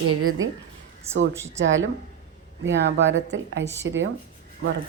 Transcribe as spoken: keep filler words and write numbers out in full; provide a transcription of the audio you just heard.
എഴുതി സൂക്ഷിച്ചാലും വ്യാപാരത്തിൽ ഐശ്വര്യം വർദ്ധിക്കും.